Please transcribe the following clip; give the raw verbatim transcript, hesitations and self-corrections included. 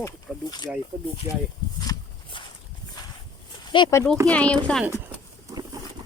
ปลาดุกใหญ่ปลาดุกใหญ่ เลขปลาดุกใหญ่ว่าสั่น